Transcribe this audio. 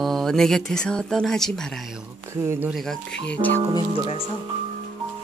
내 곁에서 떠나지 말아요. 그 노래가 귀에 자꾸 맴돌아서.